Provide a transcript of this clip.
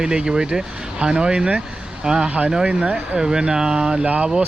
പോയിട്ട് ഹനോയിന്ന് പിന്നെ ലാവോസ്.